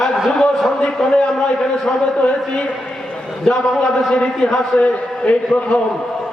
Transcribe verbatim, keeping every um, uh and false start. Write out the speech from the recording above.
এক যুগ সন্ধিক্ষণে আমরা এখানে সমবেত হয়েছি, যা বাংলাদেশের ইতিহাসে এই প্রথম।